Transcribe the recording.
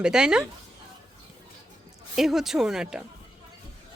তাই না? এই হচ্ছে ওড়নাটা।